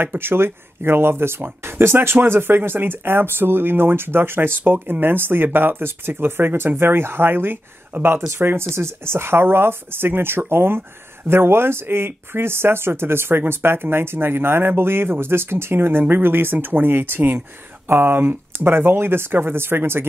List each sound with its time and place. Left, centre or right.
0.0 s speech: right